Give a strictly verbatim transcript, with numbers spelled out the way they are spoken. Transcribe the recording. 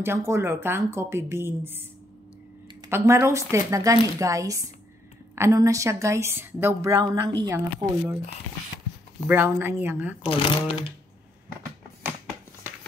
Diyang color kang coffee beans. Pag ma-roasted na gani guys, ano na siya guys, daw brown ang iya nga color. Brown ang iya nga color.